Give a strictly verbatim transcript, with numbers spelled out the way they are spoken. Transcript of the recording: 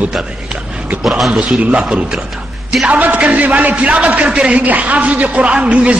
होता रहेगा कि कुरान रसूलुल्लाह पर उतरा था। तिलावत करने वाले तिलावत करते रहेंगे, हाफिज कुरान।